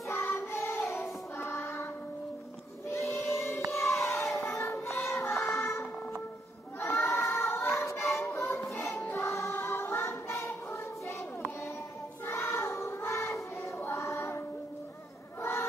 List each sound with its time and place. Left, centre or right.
0.1 s child singing: left
1.4 s music: left
2.9 s choir: left
3.7 s a sound: left
4.4 s child singing: left
5.2 s music: left
6.8 s a sound: left
7.4 s music: left
8.7 s music: left
12.3 s child singing: left
13.7 s choir: left